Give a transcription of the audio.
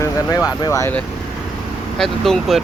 กันไม่หวาดไม่ไหวเลย ให้ตะตุงเปิด